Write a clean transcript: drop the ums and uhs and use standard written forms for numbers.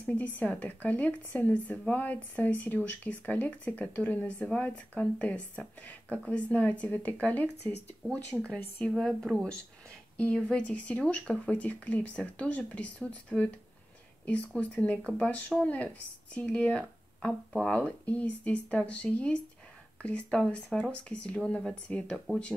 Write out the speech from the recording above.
80-х. Коллекция называется, сережки из коллекции, которая называется Контесса. Как вы знаете, в этой коллекции есть очень красивая брошь. И в этих сережках, в этих клипсах тоже присутствуют искусственные кабошоны в стиле опал. И здесь также есть кристаллы Сваровски зеленого цвета. Очень